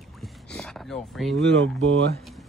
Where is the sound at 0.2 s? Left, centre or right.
Centre.